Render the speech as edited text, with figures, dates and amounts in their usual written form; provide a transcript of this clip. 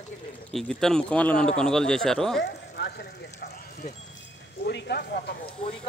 ఈ గిత్తను ముక్కమల్ల నుండి కొనుగోలు చేశారు. కోరిక కోపము, కోరిక.